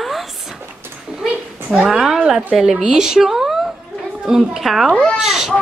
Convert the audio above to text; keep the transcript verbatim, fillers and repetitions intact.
Wow, la televisión. Un couch.